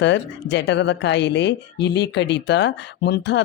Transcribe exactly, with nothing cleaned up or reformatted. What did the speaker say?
ಜಠರದ ಕಾಯಿಲೆ, ಇಲಿ ಕಡಿತ ಮುಂತಾದ.